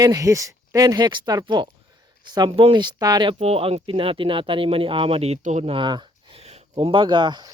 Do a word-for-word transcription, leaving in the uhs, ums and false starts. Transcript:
ten his, ten hectare po. Sampung hektarya po ang pinatinataniman ni Ama dito na kumbaga.